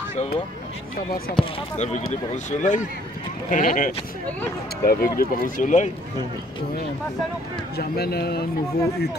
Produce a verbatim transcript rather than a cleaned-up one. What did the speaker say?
Ça va? Ça va, ça va. T'es aveuglé par le soleil? T'es aveuglé par le soleil? Ouais, un peu. J'amène un nouveau U K.